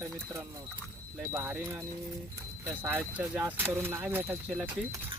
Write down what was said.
मित्रांनो, लय भारी आणि त्या साईजच्या जास्त करून नाही भेटत चिलापी.